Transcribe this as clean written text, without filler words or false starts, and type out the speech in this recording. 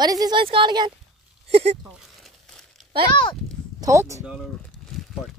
What is this place called again? Tolt. What? Tolt? Tolt? Park.